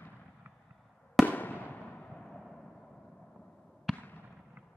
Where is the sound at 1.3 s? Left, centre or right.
Left.